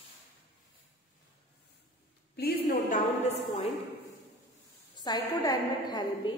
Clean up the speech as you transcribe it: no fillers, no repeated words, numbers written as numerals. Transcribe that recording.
Please note down this point. Psychodynamic therapy.